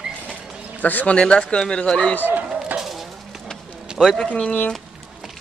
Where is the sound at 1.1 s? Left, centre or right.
Left.